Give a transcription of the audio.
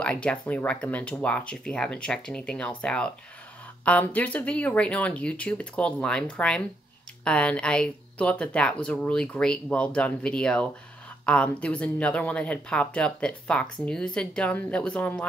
I definitely recommend to watch if you haven't checked anything else out. There's a video right now on YouTube. It's called Limecrime, and I thought that that was a really great, well-done video. There was another one that had popped up that Fox News had done that was online.